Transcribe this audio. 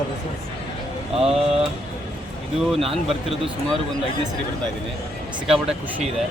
ಇದು ನಾನು ಬರ್ತಿರೋದು ಸುಮಾರು ಒಂದು ಐದನೇ ಸರಿ ಬರ್ತಾ ಇದ್ದೀನಿ. ಸಿಕ್ಕಾಪಟ್ಟೆ ಖುಷಿ ಇದೆ.